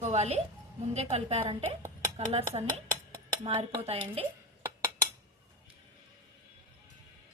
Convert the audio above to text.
ముందే కలిపారంటే కలర్స్ అన్నీ మారిపోతాయండి.